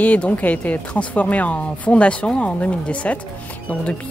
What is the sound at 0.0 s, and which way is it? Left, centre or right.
Speech, left.